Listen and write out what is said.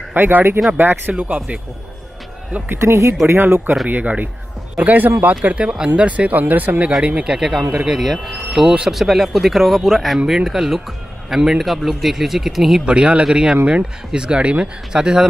भाई गाड़ी की ना बैक से लुक आप देखो, मतलब कितनी ही बढ़िया लुक कर रही है गाड़ी। और गाइस हम बात करते हैं अंदर से, तो अंदर से हमने गाड़ी में क्या क्या काम करके दिया है। तो सबसे पहले आपको दिख रहा होगा पूरा एम्बिएंट का लुक। एम्बिएंट का आप लुक देख लीजिए, कितनी ही बढ़िया लग रही है एम्बिएंट इस गाड़ी में। साथ ही साथ।